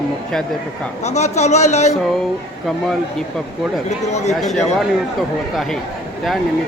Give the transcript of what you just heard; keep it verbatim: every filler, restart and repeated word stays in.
मुख्याध्यापिका थांबा, चालू आहे लाईव्ह. सौ कमल दीपक कोडक या सेवानिवृत्त होत आहे. त्यानिमित्त.